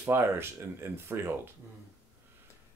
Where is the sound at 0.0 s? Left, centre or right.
Right.